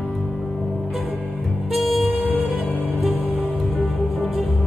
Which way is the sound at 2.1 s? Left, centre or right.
Right.